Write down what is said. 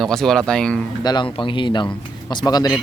Kasi wala tayong dalang panghinang. Mas maganda nito.